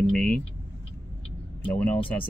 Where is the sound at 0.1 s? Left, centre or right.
Centre.